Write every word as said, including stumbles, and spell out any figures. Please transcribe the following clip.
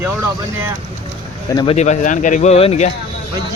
જેવડો બને. તને બધી પાસે જાણકારી બહુ હોય ને કે?